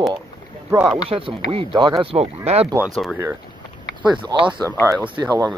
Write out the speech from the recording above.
Bro, I wish I had some weed, dog. I smoke mad blunts over here. This place is awesome. All right, let's see how long